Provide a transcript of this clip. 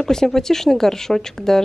Такой симпатичный горшочек даже.